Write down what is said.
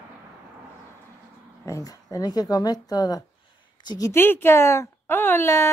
Venga, tenéis que comer todas. Chiquitica, hola.